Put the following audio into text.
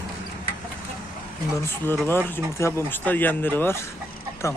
Bunların suları var. Yumurta yapmamışlar. Yemleri var. Tamam.